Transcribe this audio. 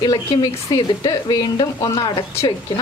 ഇളക്കി മിക്സ് ചെയ്തിട്ട് വീണ്ടും ഒന്ന് അടച്ചു വെക്കണം.